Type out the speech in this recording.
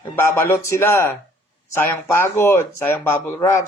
Nagbabalot sila. Sayang pagod, sayang bubble wrap.